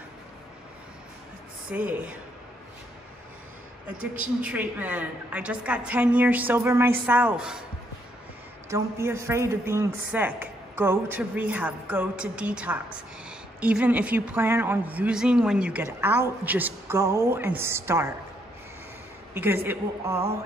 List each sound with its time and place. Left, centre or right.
1.7 s a woman's voice: centre
4.2 s a woman's voice: centre
8.6 s a woman's voice: centre
19.3 s a woman's voice: centre